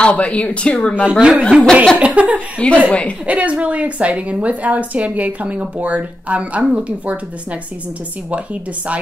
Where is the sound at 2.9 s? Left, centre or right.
Left.